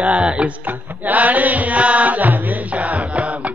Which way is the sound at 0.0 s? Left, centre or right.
Right.